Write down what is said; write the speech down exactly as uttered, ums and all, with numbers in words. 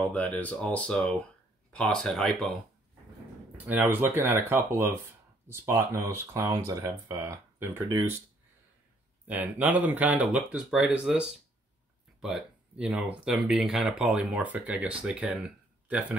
That is also Poshead Hypo. And I was looking at a couple of spot nose clowns that have uh, been produced, and none of them kind of looked as bright as this, but you know, them being kind of polymorphic, I guess they can definitely.